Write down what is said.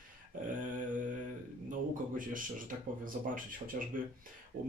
no u kogoś jeszcze, że tak powiem, zobaczyć. Chociażby u